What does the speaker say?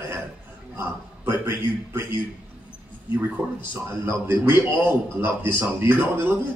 I had. But you recorded the song. I loved it. We all love this song. Do you know a little bit?